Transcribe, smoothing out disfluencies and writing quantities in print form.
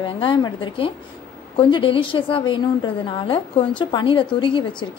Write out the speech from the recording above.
வெங்காயம் எடுத்திருக்கேன். கொஞ்சம் டெலிஷியஸாக வேணுன்றதுனால கொஞ்சம் பன்னீரை துருகி வச்சுருக்கேன்.